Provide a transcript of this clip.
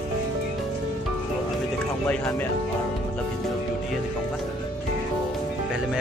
तो अभी दिखाऊंगा यहाँ में और मतलब कि जो ब्यूटी है दिखाऊंगा। तो पहले मैं।